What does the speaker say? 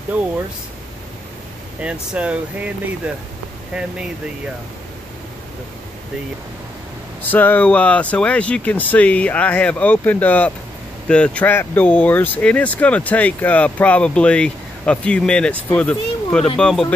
Doors, and so hand me the. So as you can see, I have opened up the trap doors, and it's going to take probably a few minutes for the bumblebee.